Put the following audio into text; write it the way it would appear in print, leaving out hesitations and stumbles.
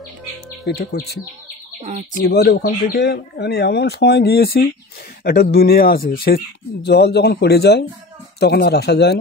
এটা করছি। এবারে ওখান থেকে মানে এমন সময় গিয়েছি, একটা দুনিয়া আছে, সে জল যখন পড়ে যায় তখন আর আসা যায় না।